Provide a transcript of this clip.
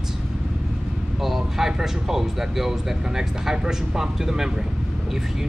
Of high pressure hose that connects the high pressure pump to the membrane. If you